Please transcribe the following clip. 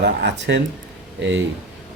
আছেন এই।